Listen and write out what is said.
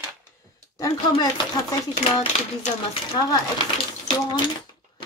Dann kommen wir jetzt tatsächlich mal zu dieser Mascara Extension.